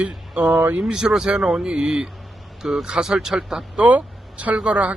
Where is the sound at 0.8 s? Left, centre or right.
Right.